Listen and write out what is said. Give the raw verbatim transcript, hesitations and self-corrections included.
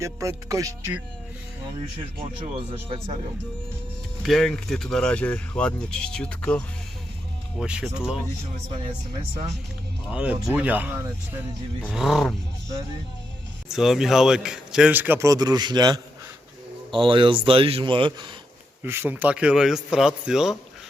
Prędkości. No mi już się już połączyło ze Szwajcarią. Pięknie tu na razie, ładnie, czyściutko. Oświetlo. Złoty pięćdziesiąt wysłanie S M S-a. Ale bunia. Wykonane cztery dziewięćdziesiąt cztery. Co, Michałek, ciężka podróż, nie? Ale jesteśmy. Już są takie rejestracje.